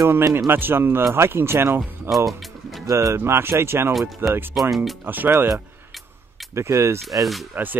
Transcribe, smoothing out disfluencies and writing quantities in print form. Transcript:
Doing much on the hiking channel, or the Mark Shay channel with the Exploring Australia, because as I said.